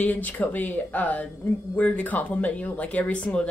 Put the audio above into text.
And Jacoby, were to compliment you like every single day.